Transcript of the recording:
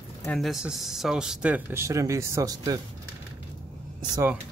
And this is so stiff. It shouldn't be so stiff. So.